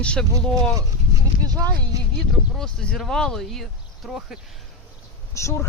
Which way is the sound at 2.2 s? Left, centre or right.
Centre.